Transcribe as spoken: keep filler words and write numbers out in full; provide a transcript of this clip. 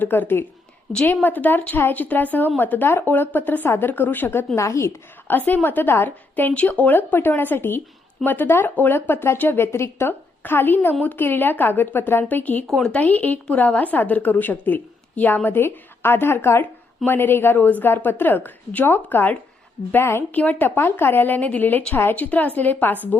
करतील. जे मतदार छायाचित्रासह मतदार ओळखपत्र सादर करू शकत नाहीत, असे मतदार त्यांची ओळख पटवण्यासाठी मतदार ओळखपत्राच्या व्यतिरिक्त खाली नमूद केलेल्या कागदपत्रांपैकी कोणताही एक पुरावा सादर करू शकतील. यामध्ये आधार कार्ड, मनरेगा रोजगार पत्रक, job card, bank किंवा टपाल कार्यालयाने दिलेले छायाचित्र असलेले पासबुक.